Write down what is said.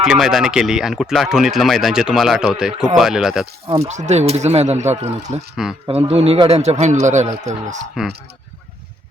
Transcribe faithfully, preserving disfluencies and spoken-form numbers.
कुठली मैदाने केली आणि कुठलं आठवणीतलं मैदान जे तुम्हाला आठवतंय, खूप आलेला त्यात? आमचं दहिवडीचं मैदान होतं आठवणीतलं, हम्म. कारण दोन्ही गाड्या आमच्या फायनलला राहिल्या त्यावेळेस. हम्म.